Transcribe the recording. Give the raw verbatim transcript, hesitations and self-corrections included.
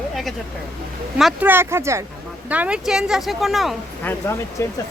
এক হাজার টাকা। মাত্র এক হাজার। দামের চেঞ্জ আছে কোনো? হ্যাঁ, দামের চেঞ্জ।